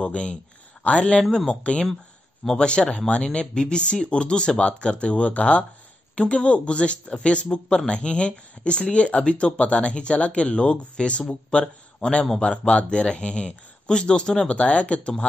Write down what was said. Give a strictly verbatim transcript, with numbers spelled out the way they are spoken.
हो गईं। आयरलैंड में मुकीम मुबशर रहमानी ने बीबीसी उर्दू से बात करते हुए कहा, क्योंकि वो गुज़श्ता फेसबुक पर नहीं है, इसलिए अभी तो पता नहीं चला कि लोग फेसबुक पर उन्हें मुबारकबाद दे रहे हैं। कुछ दोस्तों ने बताया कि तुम्हारा।